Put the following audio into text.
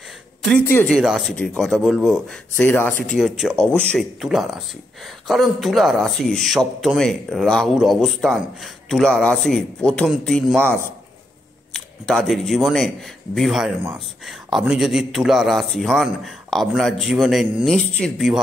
তৃতীয় যে রাশিটির কথা বলবো সেই রাশিটি হচ্ছে অবশ্যই তুলা রাশি। কারণ তুলা রাশি সপ্তমে রাহুর অবস্থান। তুলা রাশির প্রথম 3 মাস তাদের জীবনে বিবাহের মাস। আপনি যদি তুলা রাশি হন, আপনার জীবনে নিশ্চিত বিবাহ।